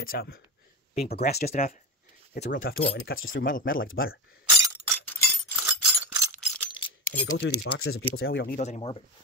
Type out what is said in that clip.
It's being progressed just enough. It's a real tough tool, and it cuts just through metal like it's butter. And you go through these boxes, and people say, oh, we don't need those anymore, but